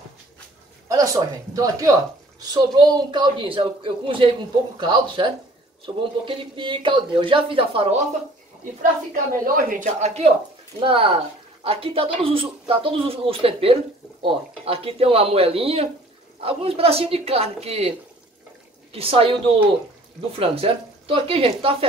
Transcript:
Olha só, gente. Então aqui, ó, sobrou um caldinho, certo? Eu cozinhei com um pouco de caldo, certo? Sobrou um pouquinho de caldinho. Eu já fiz a farofa. E pra ficar melhor, gente, aqui, ó, aqui tá todos os temperos, ó. Aqui tem uma moelinha, alguns pedacinhos de carne que saiu do frango, certo? Então aqui, gente, tá